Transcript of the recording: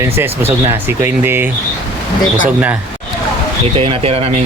Princess, busog na. Si Quindy, busog na. Ito yung natira namin.